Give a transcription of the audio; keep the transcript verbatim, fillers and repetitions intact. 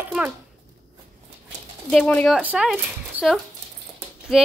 Come on. They want to go outside, so.